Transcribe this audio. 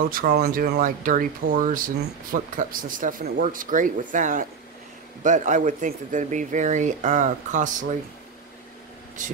Floetrol and doing like dirty pours and flip cups and stuff, and it works great with that. But I would think that that'd be very costly to